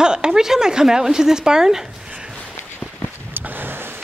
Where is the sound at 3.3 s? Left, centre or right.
Right.